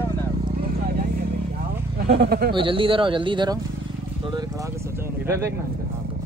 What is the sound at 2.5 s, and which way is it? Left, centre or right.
A man's voice, centre.